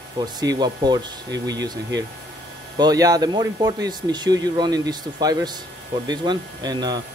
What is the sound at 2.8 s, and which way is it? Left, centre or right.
Speech, centre.